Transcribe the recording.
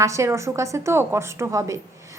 শ্বাসের অসুখ আছে তো কষ্ট হবে।